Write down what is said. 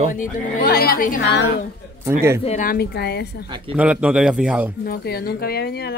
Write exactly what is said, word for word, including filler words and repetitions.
Bonito, no me había fijado. ¿En qué? La cerámica esa. No, la- no te había fijado. No, que yo nunca había venido a la